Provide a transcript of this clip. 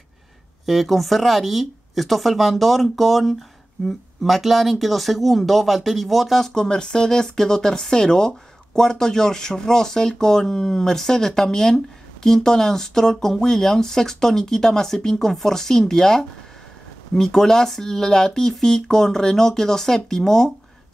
con Ferrari, Stoffel Vandoorne con McLaren quedó segundo, Valtteri Bottas con Mercedes quedó tercero, cuarto George Russell con Mercedes también, quinto Lance Stroll con Williams, sexto Nikita Mazepin con Force India, Nicolás Latifi con Renault quedó séptimo,